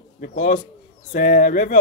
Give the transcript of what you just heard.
Because sɛ Reverend.